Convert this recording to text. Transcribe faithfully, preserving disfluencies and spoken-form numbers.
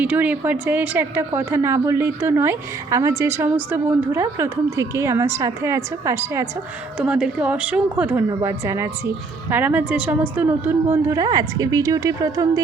ভিডিওর এ পর্যায়ে এসে একটা কথা না বললেই তো নয়, আমার যে সমস্ত বন্ধুরা প্রথম থেকেই আমার সাথে আছো, পাশে আছো, তোমাদেরকে অসংখ্য ধন্যবাদ জানাচ্ছি। আর আমার যে সমস্ত নতুন বন্ধুরা আজকে ভিডিওটি প্রথম।